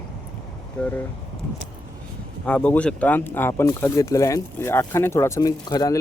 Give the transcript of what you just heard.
तर हा बघू शकता, आपण खत घेतलेला आहे. म्हणजे अख्खा नाही, थोडासा मी खत आणलेलं.